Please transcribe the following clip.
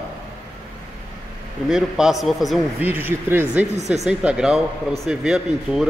Primeiro passo, vou fazer um vídeo de 360 graus para você ver a pintura.